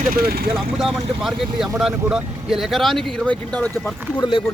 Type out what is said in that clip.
70,000 ఇలా అమ్ముదామంటే మార్కెట్లో అమ్మడానికి కూడా ఇలా ఎకరానికి 20 క్వింటాలు వచ్చే పరిస్థితి కూడా లేకుండా.